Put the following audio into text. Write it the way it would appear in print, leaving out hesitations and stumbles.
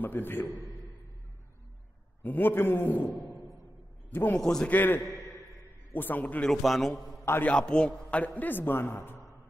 Mapemphero, mumuope Mulungu ndipo mukonzekere. Usanguti lero pano ali apo ali ndizi bwanatu.